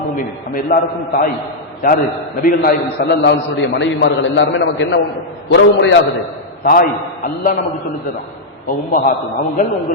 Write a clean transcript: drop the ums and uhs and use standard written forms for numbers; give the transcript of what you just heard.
முஃமினீன். நம்ம எல்லாருக்கும் தாய் யாரு? நபிகள் நாயகம் ஸல்லல்லாஹு அலைஹி வஸல்லம் மனைவிமார்கள் எல்லாருமே நமக்கு என்ன உறவு முறையாகுது? தாய். அல்லாஹ் நமக்கு சொல்லித் தரான். உம்மஹாத்தும், அவங்கள்.